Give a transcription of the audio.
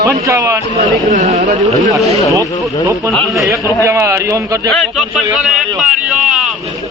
55, 5401 રૂપિયામાં હરિઓમ કરજે. 5401.